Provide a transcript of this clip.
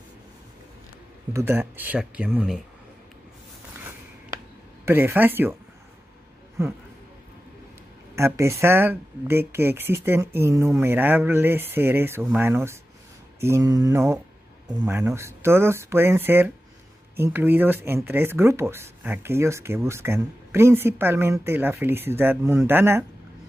Buda Shakyamuni. Prefacio. A pesar de que existen innumerables seres humanos y no humanos, todos pueden ser incluidos en tres grupos: aquellos que buscan principalmente la felicidad mundana,